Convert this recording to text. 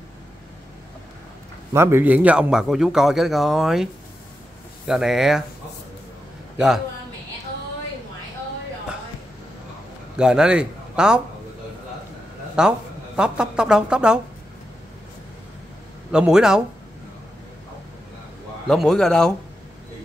Nói biểu diễn cho ông bà cô chú coi cái coi. Rồi nè. Rồi. Mẹ ơi, ngoại ơi rồi. Rồi nói đi. Tóc. Tóc, tóc, tóc, tóc đâu, tóc đâu? Lỗ mũi đâu? Lỗ mũi ra đâu?